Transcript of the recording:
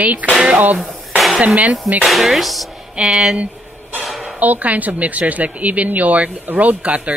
Maker of cement mixers and all kinds of mixers, like even your road cutter.